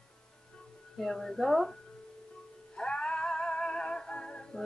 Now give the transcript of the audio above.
Here we go.